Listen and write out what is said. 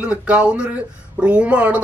നിൽക്കാവുന്ന ഒരു റൂമാണ്.